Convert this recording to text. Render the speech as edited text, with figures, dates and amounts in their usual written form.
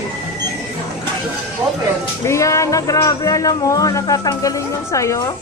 Liana, grabe, alam mo, natatanggalin yung sayo.